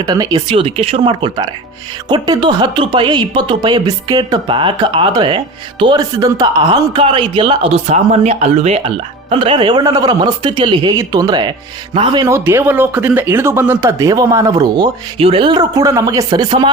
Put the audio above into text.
ಅನ್ನು ಎಸೆಯೋದಕ್ಕೆ ಶುರು ಮಾಡ್ಕೊಳ್ತಾರೆ. ಕೊಟ್ಟಿದ್ದು 10 ರೂಪಾಯಿ 20 ರೂಪಾಯಿ ಬಿಸ್ಕೆಟ್ ಪ್ಯಾಕ್, ಆದ್ರೆ ತೋರಿಸಿದಂತ ಅಹಂಕಾರ ಇದೆಯಲ್ಲ, ಅದು ಸಾಮಾನ್ಯ ಅಲ್ವೇ ಅಲ್ಲ. ಅಂದ್ರೆ ರೇವಣ್ಣನವರ ಮನಸ್ಥಿತಿಯಲ್ಲಿ ಹೇಗಿತ್ತು ಅಂದ್ರೆ, ನಾವೇನೋ ದೇವಲೋಕದಿಂದ ಇಳಿದು ಬಂದಂತ ದೇವಮಾನವರು, ಇವರೆಲ್ಲರೂ ಕೂಡ ನಮಗೆ ಸರಿಸಮಾನ.